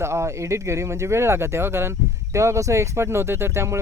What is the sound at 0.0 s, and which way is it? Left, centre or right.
Speech, right.